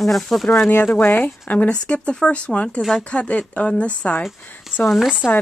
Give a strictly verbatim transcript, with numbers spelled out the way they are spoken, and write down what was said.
I'm gonna flip it around the other way. I'm gonna skip the first one 'cause I cut it on this side. So on this side,